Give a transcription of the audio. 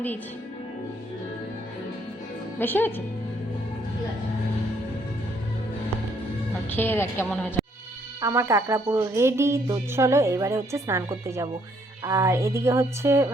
দিয়েছি, বেশি হয়েছে? খেয়ে দেখ কেমন হয়েছে। আমার কাঁকড়া পুরো রেডি। তো চলো এবারে হচ্ছে স্নান করতে যাব। আর এদিকে হচ্ছে।